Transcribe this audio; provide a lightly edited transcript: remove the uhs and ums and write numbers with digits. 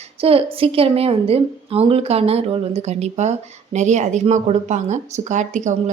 So சீக்கிரமே வந்து அவங்களுக்கான ரோல் வந்து கண்டிப்பாக நிறைய அதிகமாக கொடுப்பாங்க. ஸோ கார்த்திக் அவங்கள.